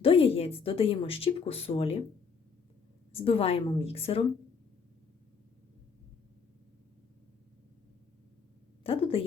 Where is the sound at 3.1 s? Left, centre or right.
Centre.